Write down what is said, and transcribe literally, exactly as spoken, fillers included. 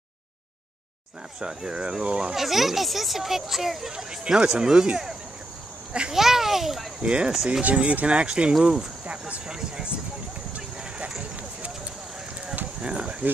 Snapshot here, a little. Uh, Is it? movie. Is this a picture? No, it's a movie. Yay! Yeah, so you can you can actually move. That was very nice of you to go do that. That made me feel good. Yeah. You